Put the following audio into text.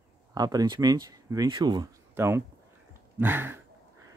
Aparentemente vem chuva. Então,